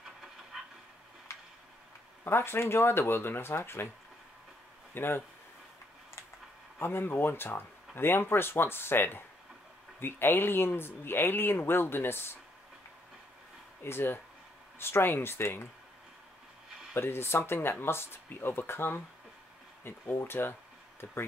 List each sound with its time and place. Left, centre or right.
0.0 s train: centre
2.2 s speech: left
4.9 s speech: left
6.8 s speech: left
13.8 s speech: left
16.9 s speech: left